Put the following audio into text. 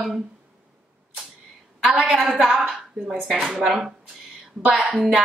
I like it at the top. This is my scratch on the bottom. But not.